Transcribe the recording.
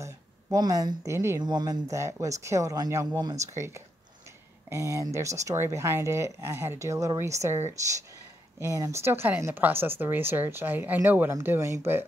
Woman, the Indian woman that was killed on Young Woman's Creek. And there's a story behind it. I had to do a little research, and I'm still kind of in the process of the research. I know what I'm doing, but